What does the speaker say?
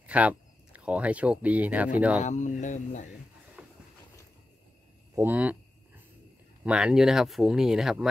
ครับ ขอให้โชคดีนะครับพี่น้อง น้ำมันเริ่มไหล ผมหมานอยู่นะครับ ฝูงนี้นะครับ